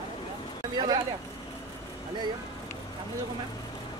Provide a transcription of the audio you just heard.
Alia, Alia. Alia, ये. सामने देखो मैम।